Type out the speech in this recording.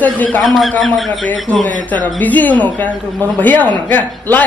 जे कामा कामा काते, तुमे जरा बिजी हुनो क्या, मोर भैया हुनो क्या? ला।